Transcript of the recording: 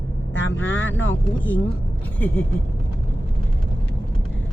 ตามหาน้องอุ๋งอิง